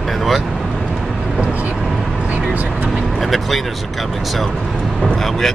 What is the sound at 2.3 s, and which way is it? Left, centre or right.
Speech, right.